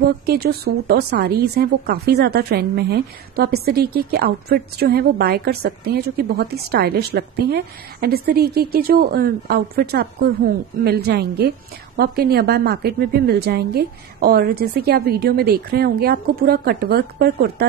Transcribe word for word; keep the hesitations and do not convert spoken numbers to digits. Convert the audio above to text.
Work के जो suit और साड़ीज हैं वो काफ़ी ज़्यादा ट्रेंड में हैं, तो आप इस तरीके के आउटफिट्स जो हैं वो बाय कर सकते हैं जो कि बहुत ही स्टाइलिश लगते हैं। एंड इस तरीके के जो आउटफिट्स आपको हों मिल जाएंगे वो आपके near by market में भी मिल जाएंगे। और जैसे कि आप वीडियो में देख रहे होंगे, आपको पूरा कटवर्क पर कुर्ता।